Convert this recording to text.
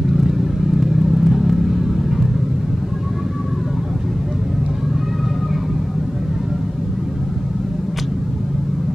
(no speech)